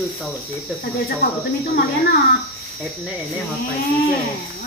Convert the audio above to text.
Tau lawm ces ib pliag kuv mam sau rau ép neb es neb ho tais kuv thiab.